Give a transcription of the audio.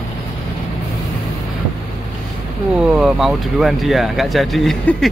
Wow, mau duluan dia, nggak jadi.